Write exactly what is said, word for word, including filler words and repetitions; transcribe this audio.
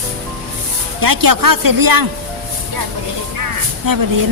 ยายเกี่ยวข้าวเสร็จหรือยัง ยายบ่ได้เฮ็ดหน้า แม่ประเด็น